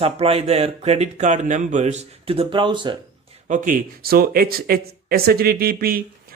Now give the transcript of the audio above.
Supply their credit card numbers to the browser. Okay, so SHTTP